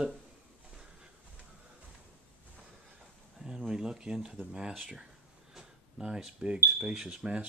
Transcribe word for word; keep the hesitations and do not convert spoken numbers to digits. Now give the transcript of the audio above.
And we look into the master. Nice, big, spacious master.